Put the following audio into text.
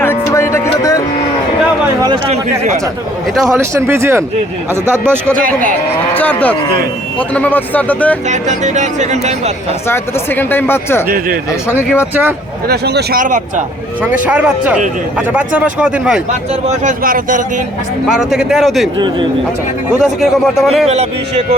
দেখছি ভাই, এটা কি জাতের? এটা ভাই হলস্টেইন ফ্রিজিয়ান। আচ্ছা, এটা হলস্টেইন ফ্রিজিয়ান। আচ্ছা, দাঁত বয়স কত রকম? চার দাঁত। কত নম্বর বাচ্চা চার দাঁতে? চার দাঁতে, এটা সেকেন্ড টাইম বাচ্চা। আচ্ছা, চার দাঁতে সেকেন্ড টাইম বাচ্চা। জি। আচ্ছা, সঙ্গে কি বাচ্চা? এটার সঙ্গে ষাঁড় বাচ্চা। সঙ্গে ষাঁড় বাচ্চা। জি। আচ্ছা, বাচ্চার বয়স কতদিন ভাই? বাচ্চার বয়স আছে 12-13 দিন। 12 থেকে 13 দিন। জি। আচ্ছা, দুধ আছে কিরকম বর্তমানে? বেলা 20 21।